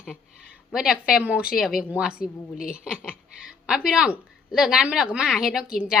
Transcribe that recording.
Venez faire manger avec moi si vous voulez. มาพี่น้องเลิกงานมาแล้วก็มาหาเฮ็ดแนวกินจ้ะ.